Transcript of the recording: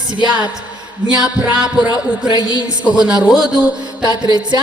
Свят Дня прапора українського народу та 30.